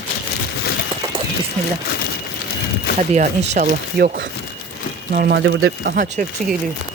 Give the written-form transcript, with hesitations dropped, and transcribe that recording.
Bismillah. Hadi ya inşallah. Yok. Normalde burada aha çöpçü geliyor.